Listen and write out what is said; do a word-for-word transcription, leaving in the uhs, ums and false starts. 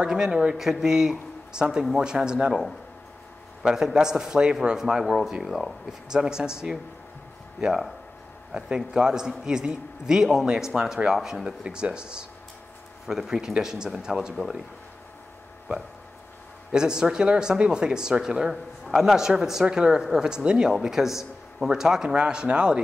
Argument, or it could be something more transcendental. But I think that's the flavor of my worldview, though. If, does that make sense to you? Yeah. I think God is the, he's the, the only explanatory option that, that exists for the preconditions of intelligibility. But is it circular? Some people think it's circular. I'm not sure if it's circular or if it's lineal, because when we're talking rationality,